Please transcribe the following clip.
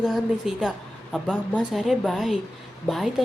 అంది సీత. అబ్బా అమ్మ సరే బాయ్ బాయ్.